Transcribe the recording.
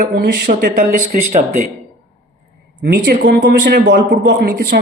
1943 খ্রিস্টাব্দে। নিচের কোন কমিশনে বলপূর্বক নীতি?